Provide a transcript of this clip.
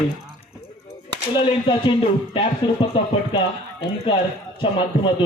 फुललेंचा चेंडू, टॅप स्वरूपाचा फटका ओंकारच्या माध्यमातून.